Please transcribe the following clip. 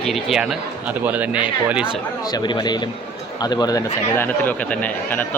ഇരിക്കുകയാണ്. അതുപോലെ തന്നെ പോലീസ് ശബരിമലയിലും അതുപോലെ തന്നെ സന്നിധാനത്തിലുമൊക്കെ തന്നെ കനത്ത